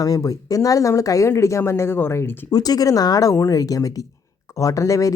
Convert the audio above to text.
സമയം പോയി. എന്നാലും നമ്മൾ കൈ കൊണ്ടിടിക്കാൻ പറഞ്ഞൊക്കെ കുറേ ഇടിച്ച്. ഉച്ചയ്ക്കൊരു നാടൻ ഊണ് കഴിക്കാൻ പറ്റി. ഹോട്ടലിന്റെ പേര്.